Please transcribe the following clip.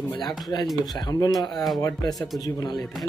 मजाक थोड़ा है जी वेबसाइट, हम लोग ना वर्डप्रेस से कुछ भी बना लेते हैं।